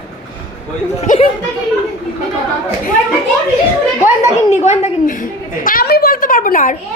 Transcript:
গোয়েন্দাগিন্নি, গোয়েন্দাগিন্নি। আমি বলতে পারবো না আর।